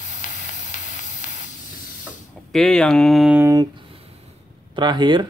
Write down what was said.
Oke, yang terakhir.